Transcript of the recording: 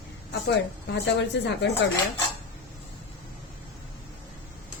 आपण भातावरचं झाकण काढूया.